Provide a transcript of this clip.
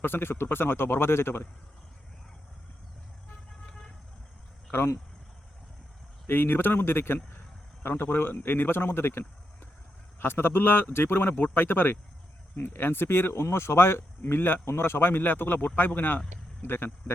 কি 70% হয়তো বরবাদ হয়ে যেতে পারে। কারণ এই নির্বাচনের মধ্যে দেখেন, কারণটা পরে এই নির্বাচনের মধ্যে দেখেন হাসনাত আবদুল্লাহ যে পরিমাণে ভোট পাইতে পারে, এনসিপির অন্য সবাই মিল্লা, অন্যরা সবাই মিল্লা এতগুলো ভোট পাইবো কিনা দেখেন।